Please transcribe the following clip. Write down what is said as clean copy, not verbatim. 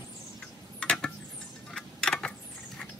(no speech)